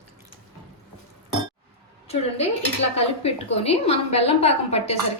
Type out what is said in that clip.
చూడండి, ఇట్లా కలిపి పెట్టుకొని మనం బెల్లం పాకం పట్టేసరికి.